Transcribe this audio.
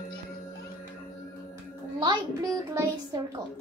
Light blue glazed circle.